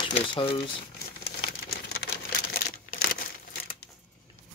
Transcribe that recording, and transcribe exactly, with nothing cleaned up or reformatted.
For his hose.